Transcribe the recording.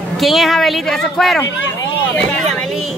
¿Quién es Abelito? ¿Ya se fueron? Amelí.